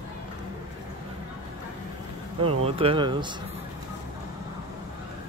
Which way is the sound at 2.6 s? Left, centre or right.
Centre.